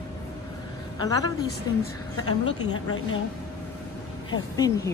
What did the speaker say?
A lot of these things that I'm looking at right now have been here.